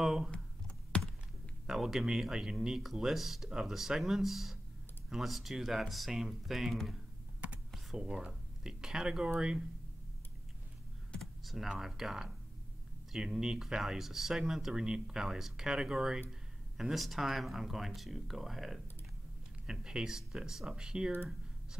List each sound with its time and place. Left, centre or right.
0.0 s computer keyboard: centre
0.3 s computer keyboard: centre
1.7 s speech: centre
11.1 s speech: centre